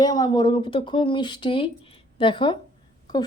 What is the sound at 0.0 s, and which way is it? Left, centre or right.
Speech, centre.